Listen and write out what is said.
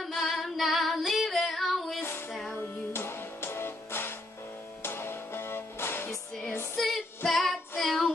I'm not leaving without you. You said sit back down.